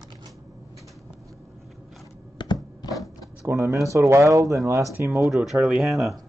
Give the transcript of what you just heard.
It's going to the Minnesota Wild and last team mojo, Charlie Hanna.